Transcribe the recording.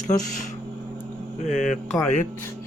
Gayet.